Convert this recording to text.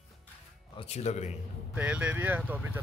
अच्छी लग रही हैं। तेल दे दिया है तो अभी।